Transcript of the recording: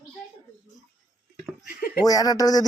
ও একটা।